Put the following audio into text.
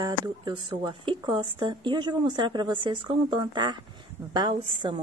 Eu sou a Fi Costa e hoje eu vou mostrar para vocês como plantar bálsamo.